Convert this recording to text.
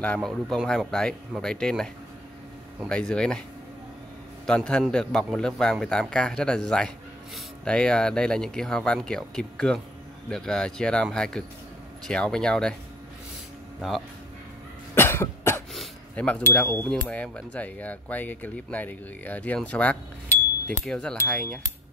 Là mẫu Dupont hai mộc đáy, mộc đáy trên này, mộc đáy dưới này. Toàn thân được bọc một lớp vàng 18K rất là dày. Đây là những cái hoa văn kiểu kim cương được chia ra hai cực chéo với nhau đây. Đó. Đấy, mặc dù đang ốm nhưng mà em vẫn dậy quay cái clip này để gửi riêng cho bác. Tiếng kêu rất là hay nhé.